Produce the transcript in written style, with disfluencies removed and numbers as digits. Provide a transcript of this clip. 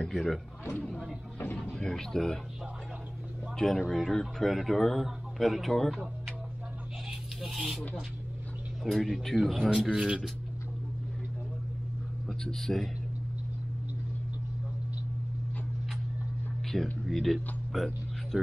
Get a, there's the generator, Predator 3200, what's it say? Can't read it, but